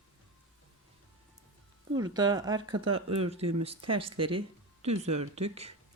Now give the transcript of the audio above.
Burada arkada ördüğümüz tersleri düz ördük.